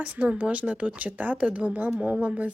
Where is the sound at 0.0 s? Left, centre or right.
Right.